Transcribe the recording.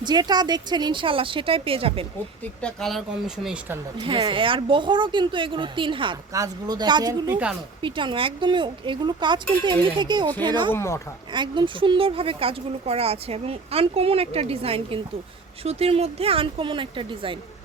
যেটা দেখছেন ইনশাল্লাহ সেটাই পেয়ে যাবেন। প্রত্যেকটা colour combination standard. হ্যাঁ, আর বহরও কিন্তু এগুলো 3 হাত। কাজগুলো দেখেন, কাজগুলো পিটানো। পিটানো একদমই। এগুলো কাজ কিন্তু এমনি থেকেই ওঠে না, সেরকম মঠা। একদম সুন্দরভাবে কাজগুলো করা আছে এবং আনকমন একটা ডিজাইন কিন্তু, সুতির মধ্যে আনকমন একটা ডিজাইন।